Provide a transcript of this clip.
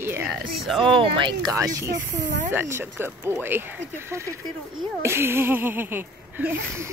Yes. Oh my gosh, he's such a good boy. With your perfect little ears. Yeah.